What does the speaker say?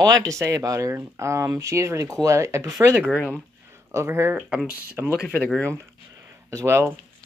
All I have to say about her, she is really cool. I prefer the Gruum over her. I'm looking for the Gruum as well.